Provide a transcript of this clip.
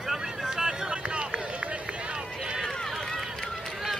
Somebody besides kick off. Get that kick off, Tanner. Let's go, Tanner.